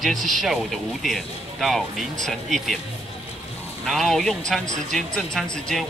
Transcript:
间是下午的5点到凌晨1点，然后用餐时间，正餐时间。